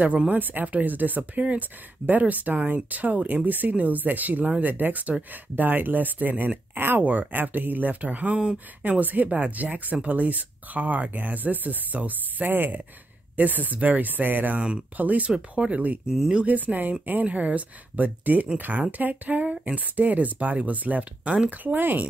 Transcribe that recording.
Several months after his disappearance, Betterstein told NBC News that she learned that Dexter died less than an hour after he left her home and was hit by a Jackson police car. Guys, this is so sad. This is very sad. Police reportedly knew his name and hers, but didn't contact her. Instead, his body was left unclaimed.